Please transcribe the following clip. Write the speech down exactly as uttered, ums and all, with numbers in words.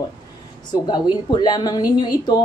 So gawin po lamang ninyo ito.